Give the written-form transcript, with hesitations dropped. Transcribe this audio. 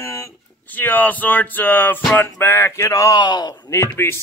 See all sorts of front, back, it all need to be